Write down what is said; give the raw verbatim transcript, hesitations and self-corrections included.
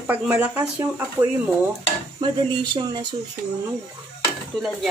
Pag malakas yung apoy mo, madali siyang nasusunog. Tulad yan.